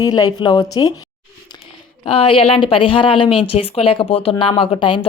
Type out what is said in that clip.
లైఫ్లో వచ్చి ఎలాంటి పరిహారాలు మేము చేసుకోలేకపోతున్నాం, మాకు టైం.